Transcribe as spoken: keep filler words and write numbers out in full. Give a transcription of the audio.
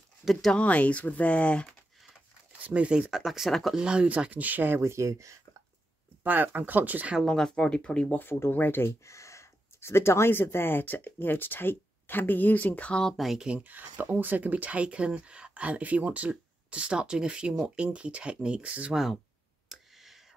The dies were there. Let's move these. Like I said, I've got loads I can share with you, but I'm conscious how long I've already probably waffled already. So the dies are there to, you know, to take, can be used in card making, but also can be taken um, if you want to, to start doing a few more inky techniques as well.